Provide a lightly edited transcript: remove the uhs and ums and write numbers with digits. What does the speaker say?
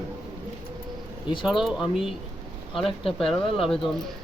এছাড়াও আমি আর একটা প্যারালাল আবেদন।